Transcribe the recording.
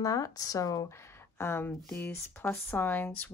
That. So these plus signs